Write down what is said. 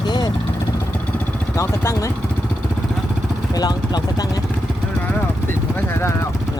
เค ลองสักตั้งไหม ไปลองสักตั้งไหม ไม่เป็นไรแล้วติดมันก็ใช้ได้แล้ว